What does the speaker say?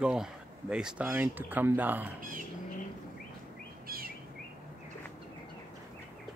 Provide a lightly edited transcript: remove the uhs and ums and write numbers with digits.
Go. They starting to come down.